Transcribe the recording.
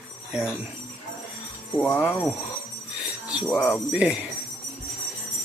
Yan. Wow. Suabe.